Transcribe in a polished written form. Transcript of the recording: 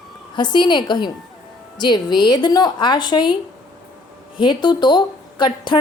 હસીને કહ્યું જે વેદનો આશય હેતુ તો કઠણ.